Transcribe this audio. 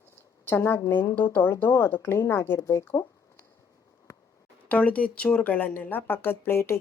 ಚೆನ್ನಾಗಿ ನೆಂದು ತೊಳೆದು ಅದು ಕ್ಲೀನಾಗಿರಬೇಕು. ತೊಳೆದಿದ್ದ ಚೂರುಗಳನ್ನೆಲ್ಲ ಪಕ್ಕದ ಪ್ಲೇಟಿಗೆ.